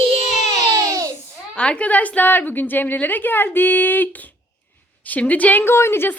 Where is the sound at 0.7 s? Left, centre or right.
Right.